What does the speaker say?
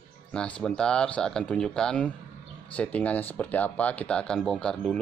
Nah, sebentar saya akan tunjukkan settingannya seperti apa. Kita akan bongkar dulu.